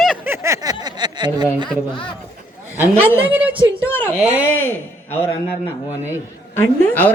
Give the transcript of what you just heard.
ಸರಿ ಬಾ, ಈ ಕಡೆ ಬಾ. ಅಂದಾಗ ನೀವು ಚಿಂಟು ಅವರ. ಏ, ಅವ್ರ ಅನ್ನಾರ್ನ ಓನೇ. ಅಣ್ಣ. ಅವ್ರ.